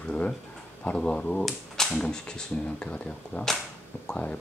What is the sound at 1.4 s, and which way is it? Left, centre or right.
Speech, centre.